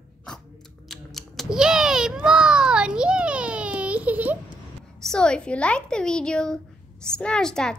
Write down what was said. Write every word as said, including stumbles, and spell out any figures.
Yay, won! Yay! So if you like the video, smash that